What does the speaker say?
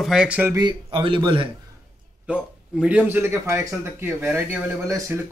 5XL भी available है। तो मीडियम से लेकर 5XL तक की वैरायटी अवेलेबल है। सिल्क।